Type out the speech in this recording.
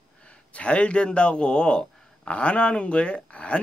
잘 된다고 안 하는 거에.